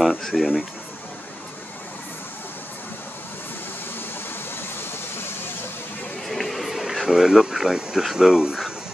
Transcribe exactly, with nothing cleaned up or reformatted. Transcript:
Can't see any. So it looks like just those.